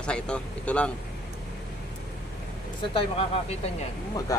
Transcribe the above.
Sa ito lang. Saan tayo makakakita niyan? Magka.